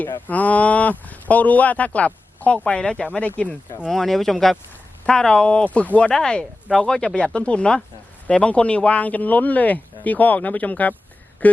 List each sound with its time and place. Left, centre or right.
0.3 s speech: left
3.9 s speech: centre
5.6 s speech: left